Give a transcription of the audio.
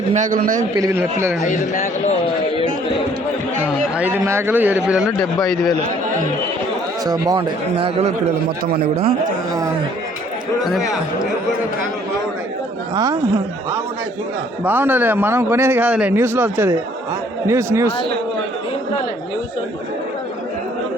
మేకలు ఉన్నాయి, పిల్లలు? ఐదు మేకలు, ఏడు పిల్లలు. ఐదు మేకలు, ఏడు పిల్లలు, 75,000. సో బాగుంటాయి మేకలు, పిల్లలు మొత్తం అన్నీ కూడా. బాగుండాలి, మనం కొనేది కాదులే, న్యూస్లో వచ్చేది. News news. దీంట్లో న్యూస్.